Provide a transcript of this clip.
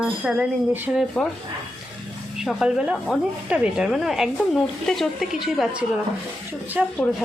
Saline ইঞ্জেকশনের পর সকালবেলা অনেকটা বেটার, মানে একদম নড়তে চড়তে কিছুই পাচ্ছিল না, চুপচাপ পড়ে।